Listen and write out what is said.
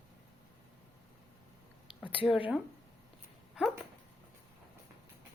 Atıyorum. Hop.